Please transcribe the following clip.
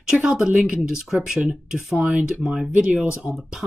Check out the link in the description to find my videos on the